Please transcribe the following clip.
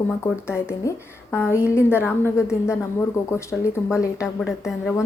ಕೊಡ್ತಾ ಇದ್ದೀನಿ. ಇಲ್ಲಿಂದ ರಾಮನಗರದಿಂದ ನಮ್ಮೂರಿಗೆ ಹೋಗೋಷ್ಟರಲ್ಲಿ ತುಂಬ ಲೇಟ್ ಆಗಿಬಿಡುತ್ತೆ. ಅಂದರೆ.